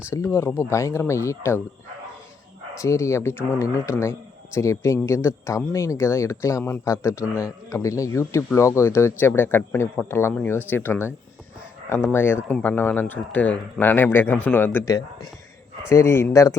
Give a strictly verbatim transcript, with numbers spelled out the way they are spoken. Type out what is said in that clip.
Cell வேறு ரொம்ப பயங்கரமாக ஹீட் ஆகுது. சரி அப்படியே சும்மா நின்றுட்டு இருந்தேன். சரி எப்படியும் இங்கேருந்து தம்ப்நெயிலுக்கு எதாவது எடுக்கலாமான்னு பார்த்துட்டு இருந்தேன். அப்படி இல்லை யூடியூப் லோகோ இதை வச்சு அப்படியே கட் பண்ணி போட்டுடலாமான்னு யோசிச்சுட்டு இருந்தேன். அந்த மாதிரி எதுக்கும் பண்ண வேணாம்னு சொல்லிட்டு நானே அப்படியே கம்முன்னு வந்துட்டேன். சரி இந்த இடத்துல.